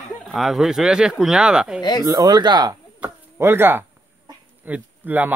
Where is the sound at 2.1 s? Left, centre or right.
Right.